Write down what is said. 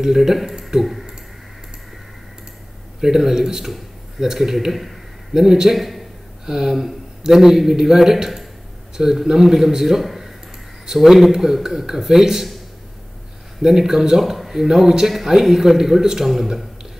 It will return 2. Return value is 2. Let's get returned. Then we check. Then we divide it. So num becomes 0. So while loop fails. Then it comes out. Now we check I equal to equal to strong number.